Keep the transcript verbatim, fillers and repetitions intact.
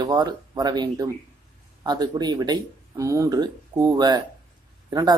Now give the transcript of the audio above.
எவ்வாறு வர வேண்டும்? அதுக்குரிய விடை மூன்று, கூவ. இரண்டாவது.